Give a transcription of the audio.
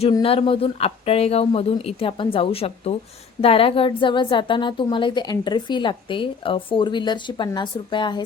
जुन्नरमधून, आपटळेगावमधून इथे आपण जाऊ शकतो. दाराघाटजवळ जाताना तुम्हाला इथे एंट्री फी लागते. फोर व्हीलरची 50 रुपये आहे.